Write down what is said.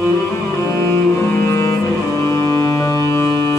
(no speech)